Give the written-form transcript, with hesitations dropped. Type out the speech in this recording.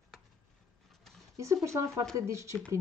Este o persoană foarte disciplinată.